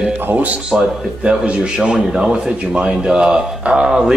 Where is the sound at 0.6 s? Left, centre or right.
Right.